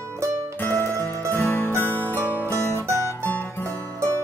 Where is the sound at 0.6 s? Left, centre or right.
Left.